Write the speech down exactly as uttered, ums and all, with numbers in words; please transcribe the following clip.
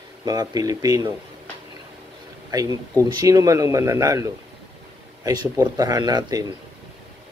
Mga Pilipino, ay kung sino man ang mananalo ay suportahan natin.